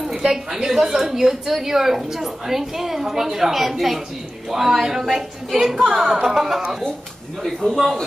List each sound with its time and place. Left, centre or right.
0.2 s a woman's voice: centre
7.4 s a man's voice: centre